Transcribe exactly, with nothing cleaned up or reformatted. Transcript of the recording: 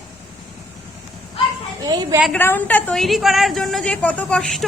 এই ব্যাকগ্রাউন্ডটা তৈরি করার জন্য যে কত কষ্ট।